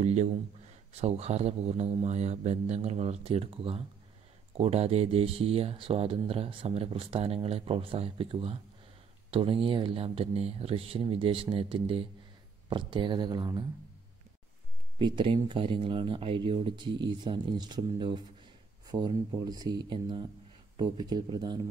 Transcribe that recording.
തുല്യവും സൗഹാർദ്ദപൂർണവുമായ ബന്ധങ്ങൾ വളർത്തിയെടുക്കുക, കൂടാതെ ദേശീയ സ്വാതന്ത്ര്യ സമര പ്രസ്ഥാനങ്ങളെ പ്രോത്സാഹിപ്പിക്കുക തുടങ്ങിയവയെല്ലാം തന്നെ റഷ്യൻ വിദേശ നയത്തിന്റെ പ്രത്യേകതകളാണ്. അപ്പോൾ ഇത്രയും കാര്യങ്ങളാണ് "Ideology is an instrument of foreign policy" എന്ന ടോപ്പിക്കിൽ പ്രധാനമായും.